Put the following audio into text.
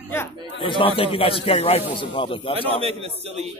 Yeah. I just don't think you guys should carry rifles in public. That's all. I know I'm making a silly.